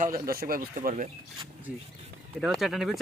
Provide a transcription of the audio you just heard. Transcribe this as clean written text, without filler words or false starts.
দর্শক ভাই বুঝতে পারবে। জি, এটা হচ্ছে একটা নিপিল।